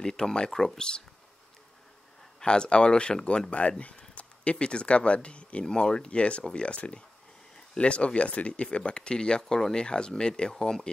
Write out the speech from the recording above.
Little microbes. Has our lotion gone bad? If it is covered in mold, yes, obviously. Less obviously, if a bacteria colony has made a home.